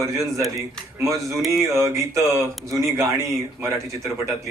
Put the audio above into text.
Version झाली, मग जुनी गीतं, जुनी गाणी मराठी चित्रपटातली.